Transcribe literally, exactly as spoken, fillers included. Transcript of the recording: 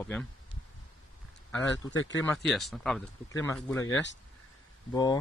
Powiem. Ale tutaj klimat jest, naprawdę, tu klimat w ogóle jest, bo.